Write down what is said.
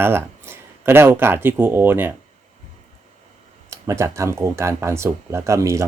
ล่ะ ก็ได้โอกาสที่ครูโอเนี่ย มาจัดทำโครงการปันสุข แล้วก็มี